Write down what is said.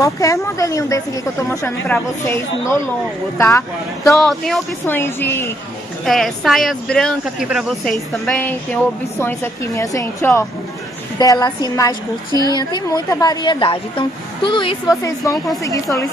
Qualquer modelinho desse aqui que eu tô mostrando pra vocês no longo, tá? Então, ó, tem opções de saias brancas aqui pra vocês também. Tem opções aqui, minha gente, ó, dela assim mais curtinha. Tem muita variedade. Então, tudo isso vocês vão conseguir solicitar.